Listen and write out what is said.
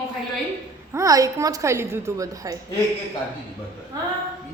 ખાઈ લો એમ. હા, એકમાં જ ખાઈ લીધું તું બધાએ. એક એક કાઢી દીધી બધા. હા.